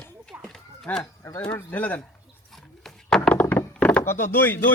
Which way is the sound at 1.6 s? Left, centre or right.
Left.